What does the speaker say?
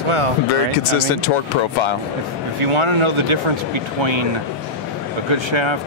Well, very consistent torque profile. If you want to know the difference between a good shaft